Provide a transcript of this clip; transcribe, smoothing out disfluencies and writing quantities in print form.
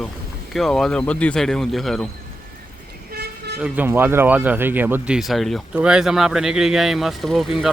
કેવા વાદળા બધી સાઈડ એવું દેખાય રહ્યું, એકદમ વાદળા વાદળા થઈ ગયા બધી સાઈડ જો. તો ગાઈસ, હમણાં આપણે નીકળી ગયા અહીં મસ્ત વોકિંગ.